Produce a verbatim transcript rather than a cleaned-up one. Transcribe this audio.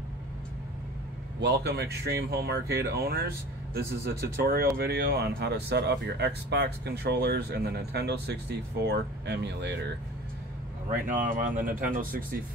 Welcome Extreme Home Arcade owners. This is a tutorial video on how to set up your Xbox controllers in the Nintendo sixty-four emulator. Uh, right now I'm on the Nintendo sixty-four.